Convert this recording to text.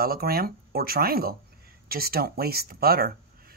Parallelogram or triangle. Just don't waste the butter.